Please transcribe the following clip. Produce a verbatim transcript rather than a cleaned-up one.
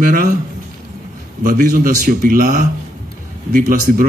Βαδίζοντας σιωπηλά δίπλα στην